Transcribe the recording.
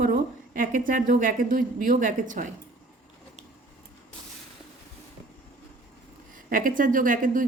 করো 1-4 যোগ 1-2 বিয়োগ 1-6। 1-4 যোগ 1-2।